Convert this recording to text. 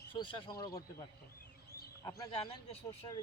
সরিষা সংগ্রহ করতে পারত। আপনারা জানেন যে সরিষার।